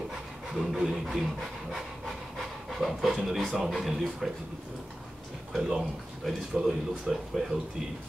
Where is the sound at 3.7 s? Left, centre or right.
Centre.